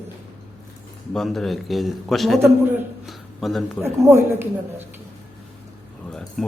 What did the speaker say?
বন্দরে কে? মদনপুরের। মদনপুর। এক মহিলা কিনে নেয় আর কি। ও, এক।